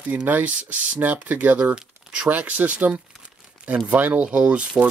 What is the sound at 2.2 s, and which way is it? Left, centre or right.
Speech, right.